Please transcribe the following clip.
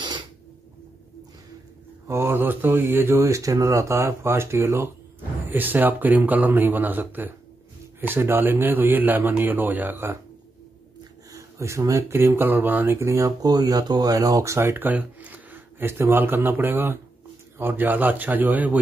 और दोस्तों ये जो स्टेनर आता है फास्ट येलो, इससे आप क्रीम कलर नहीं बना सकते। इसे डालेंगे तो ये लेमन येलो हो जाएगा। इसमें क्रीम कलर बनाने के लिए आपको या तो येलो ऑक्साइड का इस्तेमाल करना पड़ेगा, और ज़्यादा अच्छा जो है वो।